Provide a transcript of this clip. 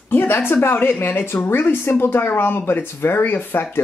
Yeah, that's about it, man. It's a really simple diorama, but it's very effective.